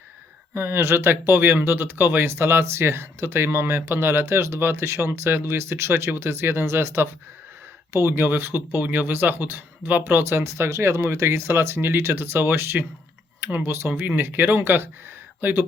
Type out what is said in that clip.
Że tak powiem, dodatkowe instalacje. Tutaj mamy panele też 2023, bo to jest jeden zestaw. Południowy wschód, południowy zachód 2%. Także ja to mówię, tych instalacji nie liczę do całości, bo są w innych kierunkach. No i tu